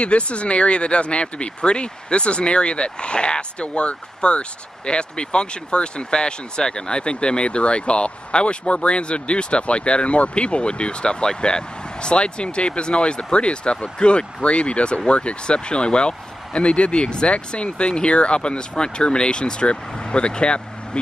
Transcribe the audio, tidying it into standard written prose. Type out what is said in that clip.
This is an area that doesn't have to be pretty. This is an area that has to work first. It has to be function first and fashion second. I think they made the right call. I wish more brands would do stuff like that and more people would do stuff like that. Slide seam tape isn't always the prettiest stuff, but good gravy does it work exceptionally well. And they did the exact same thing here up on this front termination strip where the cap